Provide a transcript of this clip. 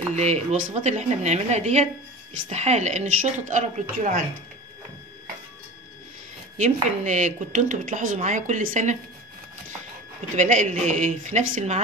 الوصفات اللي إحنا بنعملها ديت استحالة ان الشوطه تقرب للطيور عندك. يمكن كنتوا انتوا بتلاحظوا معايا كل سنة كنت بلاقي اللي في نفس الميعاد.